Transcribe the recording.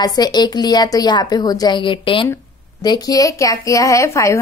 से एक लिया तो यहाँ पे हो जाएंगे 10। देखिए क्या किया है, 500।